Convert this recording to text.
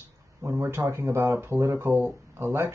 When we're talking about a political election,